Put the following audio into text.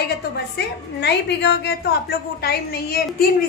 तो बस से नहीं भिगोगे तो आप लोग को टाइम नहीं है। 3।